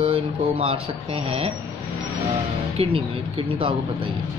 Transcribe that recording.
इनको मार सकते हैं किडनी में, किडनी तो आपको पता ही है।